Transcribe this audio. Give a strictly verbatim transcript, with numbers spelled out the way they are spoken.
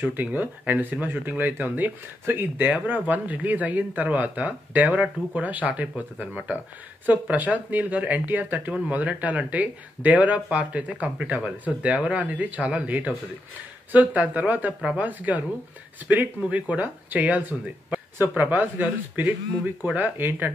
Shooting and cinema షూటింగ్లో అయితే ఉంది. సో ఈ దేవరా వన్ రిలీజ్ అయిన తర్వాత దేవరా టూ కూడా స్టార్ట్ అయిపోతుంది అనమాట. సో ప్రశాంత్ నీల్ గారు NTR thirty one మొదలెట్టాలంటే Devara part అయితే కంప్లీట్ అవ్వాలి. సో దేవరా అనేది చాలా లేట్ అవుతుంది. సో దాని తర్వాత ప్రభాస్ గారు స్పిరిట్ మూవీ కూడా చేయాల్సి ఉంది. సో ప్రభాస్ గారు స్పిరిట్ మూవీ కూడా ఏంటంటే.